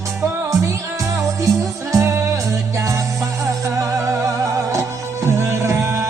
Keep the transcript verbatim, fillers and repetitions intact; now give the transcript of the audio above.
ก็นี้เอาทิ้งเธอจากไป เธอรา